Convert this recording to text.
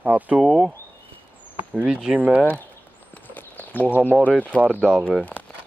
A tu widzimy muchomory twardawy.